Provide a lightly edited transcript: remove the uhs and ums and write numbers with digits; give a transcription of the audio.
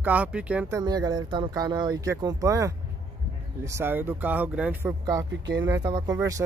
Carro pequeno também, a galera que tá no canal aí que acompanha. Ele saiu do carro grande, foi pro carro pequeno, nós tava conversando.